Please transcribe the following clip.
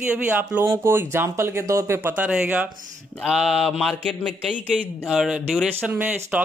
अभी आप लोगों को एग्जाम्पल के तौर पे पता रहेगा, मार्केट में कई कई ड्यूरेशन में स्टॉक।